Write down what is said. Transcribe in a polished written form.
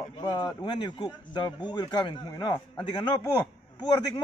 But when you cook, the bu will come in hmu naw. An dik a naw pu. Pu, a dik.